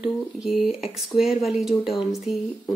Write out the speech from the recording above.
ये x square वाली जो टर्म्स थी।